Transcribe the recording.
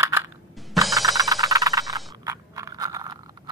(no speech)